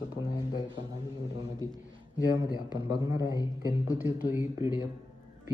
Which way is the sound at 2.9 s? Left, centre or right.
Centre.